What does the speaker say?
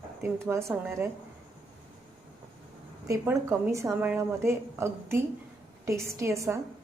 ते मी तुम्हाला सांगणार आहे. ते पण कमी सामानामध्ये अगदी टेस्टी असा.